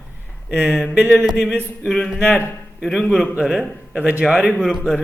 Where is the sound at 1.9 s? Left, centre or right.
Centre.